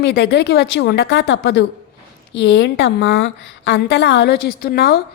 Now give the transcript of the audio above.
మీ దగ్గరికి వచ్చి ఉండకా తప్పదు. ఏంటమ్మా అంతలా ఆలోచిస్తున్నావు?